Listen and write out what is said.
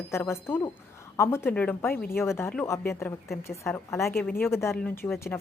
తదితర వస్తువులు అమ్ముతుండడంపై వినియోగదారులు అభ్యంతరం వ్యక్తం చేశారు. అలాగే వినియోగదారుల నుంచి వచ్చిన